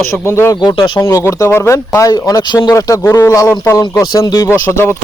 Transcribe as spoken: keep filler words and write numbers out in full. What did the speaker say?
দর্শক বন্ধুরা, গরুটা সংগ্রহ করতে পারবেন। ভাই অনেক সুন্দর একটা গরু লালন পালন করছেন দুই বছর যাবত।